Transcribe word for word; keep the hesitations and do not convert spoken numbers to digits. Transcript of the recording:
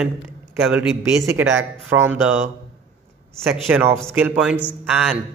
Cavalry basic attack from the section of skill points, and